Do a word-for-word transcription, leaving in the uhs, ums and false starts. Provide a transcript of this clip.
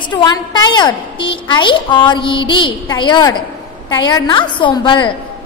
Next one, tired. T I R E D, tired. டயர்ட்னா சோம்பல்.